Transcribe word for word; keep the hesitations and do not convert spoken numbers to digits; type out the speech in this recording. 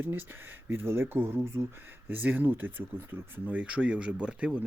Від великого грузу зігнути цю конструкцію. Ну, якщо є вже борти, вони.